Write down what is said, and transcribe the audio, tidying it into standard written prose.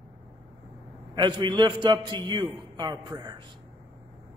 As we lift up to you our prayers.